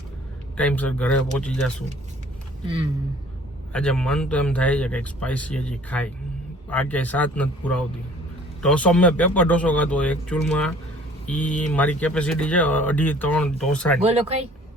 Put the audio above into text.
ટાઈમસર ઘરે પહોંચી જશું. આજે મન તો એમ થાય છે કે સ્પાઈસી હજી ખાય, આ ક્યાંય સાથ નથી પુરાવતી. ઢોસો મેં પેપર ઢોસો ખાધો. એકચ્યુઅલમાં એ મારી કેપેસિટી છે 2.5-3 ઢોસાની. બોલો ખાઈ.